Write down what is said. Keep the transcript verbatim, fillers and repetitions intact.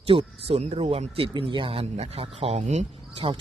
จุดศูนย์รวมจิตวิญญาณนะคะของชาว